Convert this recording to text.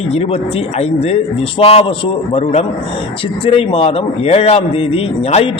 25 விஸ்வாவசு வருடம் சித்திரை மாதம் 7ஆம் தேதி ஞாயிற்று.